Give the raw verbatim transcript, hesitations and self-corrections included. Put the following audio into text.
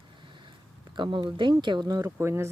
Така молоденька, одною рукою не.